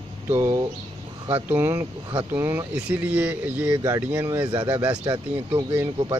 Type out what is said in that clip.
तो ख़ातून इसीलिए ये गाड़ियाँ में ज़्यादा बेस्ट आती हैं, क्योंकि इनको पता।